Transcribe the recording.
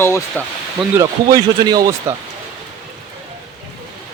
অবস্থা বন্ধুরা, খুবই শোচনীয় অবস্থা।